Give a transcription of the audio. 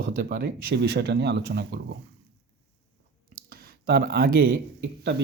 হতে পারে সে বিষয়টা নিয়ে আলোচনা করব। তার আগে একটা।